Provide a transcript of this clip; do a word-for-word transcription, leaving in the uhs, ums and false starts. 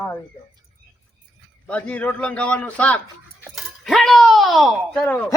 બાજરી રોટલો ને ગવાનું શાક. હેડો. ચલો.